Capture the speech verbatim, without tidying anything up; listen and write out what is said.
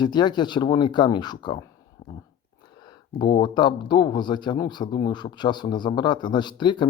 Як я червоний камінь шукав? Бо таб довго затягнувся, думаю, щоб часу не забирати. Значить, три.